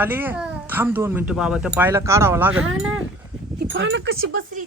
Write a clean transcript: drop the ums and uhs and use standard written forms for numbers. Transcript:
आली. थांब 2 मिनिटं बाबा, त्या बायला काढावं लागल. हा ना, ती पानं कशी बसली.